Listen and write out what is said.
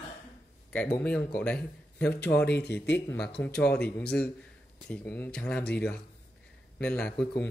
Cái 40 con cổ đấy nếu cho đi thì tiếc, mà không cho thì cũng dư, thì cũng chẳng làm gì được. Nên là cuối cùng.